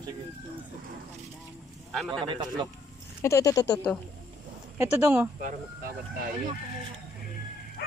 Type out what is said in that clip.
Ay, matanda tatlo. Ito. Ito dong oh. Para makatawad tayo.